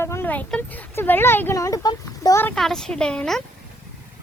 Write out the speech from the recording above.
കൊണ്ട് വയ്ക്കും. പക്ഷെ വെള്ളം ഒഴിക്കണോണ്ട് ഇപ്പം ഡോറൊക്കെ അടച്ചിടുകയാണ്.